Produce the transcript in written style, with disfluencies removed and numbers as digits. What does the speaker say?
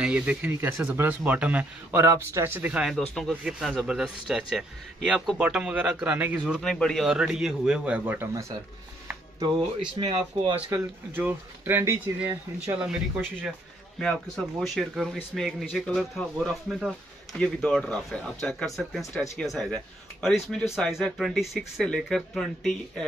ये देखें जी कैसे ज़बरदस्त बॉटम है, और आप स्ट्रेच दिखाएं दोस्तों को कितना ज़बरदस्त स्ट्रेच है। ये आपको बॉटम वगैरह कराने की ज़रूरत नहीं पड़ी, ऑलरेडी ये हुए हुआ है बॉटम में सर। तो इसमें आपको आजकल जो ट्रेंडी चीज़ें हैं, इंशाल्लाह मेरी कोशिश है मैं आपके साथ वो शेयर करूं। इसमें एक नीचे कलर था वो रफ में था, ये विदाउट रफ है, आप चेक कर सकते हैं स्ट्रेच क्या साइज़ है। और इसमें जो साइज़ है 26 से लेकर 20।